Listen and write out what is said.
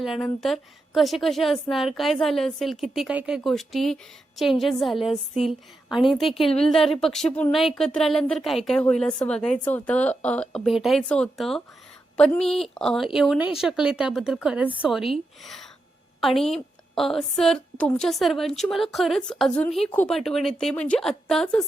आल्यानंतर कसे कसे असणार, काय झालं असेल, किती काय काय गोष्टी चेंजेस झाले असतील आणि ते किलबिलणारे पक्षी पुन्हा एकत्र आल्यानंतर काय काय होईल असं बघायचं होतं, भेटायचं होतं. पण मी येऊ नाही शकले, त्याबद्दल खरंच सॉरी. आणि सर, तुमच्या सर्वांची मला खरंच अजूनही खूप आठवण येते. म्हणजे आत्ताच.